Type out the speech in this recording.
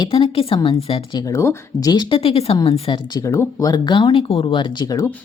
ವೇತನಕ್ಕೆ ಸಂಬಂಧಿಸಿದ ಅರ್ಜಿಗಳು, ಜ್ಯೇಷ್ಠತೆಗೆ ಸಂಬಂಧಿಸಿದ ಅರ್ಜಿಗಳು, ವರ್ಗಾವಣೆ ಕೋರುವ ಅರ್ಜಿಗಳು.